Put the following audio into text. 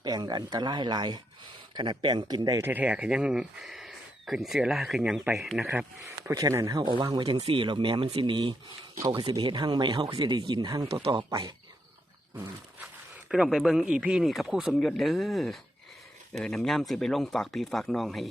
แป้งก็อันตรายหลาย ขนาดแป้งกินได้แท้ๆก็ยังขึ้นเชื้อราขึ้นหยังไปนะครับ เพราะฉะนั้นเฮาเอาวางไว้จั่งซี้แล้วแม่มันสิหนี เขาก็สิไปเฮ็ดฮังใหม่ เฮาก็สิได้กินฮังต่อๆ ไป พี่น้องไปเบิ่ง EP นี้กับครูสมยศเด้อ น้ำยามสิไปลงฝากพี่ฝากน้องให้